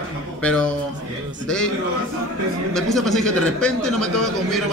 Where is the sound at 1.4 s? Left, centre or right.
Centre.